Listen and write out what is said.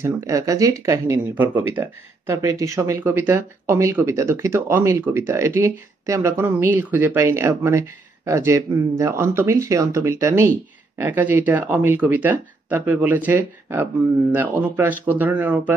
কাজে এটি কাহিনী নির্ভর কবিতা। তারপরে এটি সমিল কবিতা, অমিল কবিতা, দুঃখিত, অমিল কবিতা। এটিতে আমরা কোনো মিল খুঁজে পাই না, মানে যে অন্তমিল, সেই অন্তমিলটা নেই, কাজে এটা অমিল কবিতা। তারপরে বলেছে অনুপ্রাস, কোন ধরনের অনুপ্রাস?